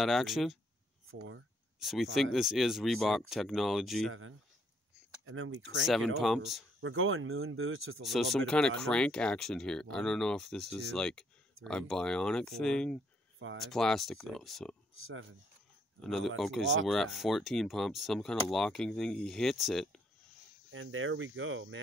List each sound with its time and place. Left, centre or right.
0.0 s speech: centre
1.8 s speech: centre
5.2 s speech: right
5.9 s speech: centre
6.8 s speech: right
8.0 s speech: centre
16.0 s speech: centre
20.7 s speech: right